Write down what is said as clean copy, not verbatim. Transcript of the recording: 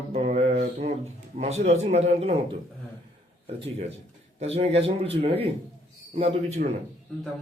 তোমার মাসে 10 দিন মাথা যন্ত্রণা হতো? হ্যাঁ। আচ্ছা, ঠিক আছে। তার সঙ্গে গ্যাস অম্বল ছিল নাকি? না তো কি ছিল না? তেমন।